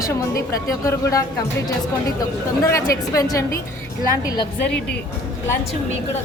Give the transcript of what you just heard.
ఉంది. ప్రతి ఒక్కరు కూడా కంప్లీట్ చేసుకోండి. తొందరగా చెక్స్ పెంచండి. ఇలాంటి లగ్జరీ లంచ్ మీకు కూడా.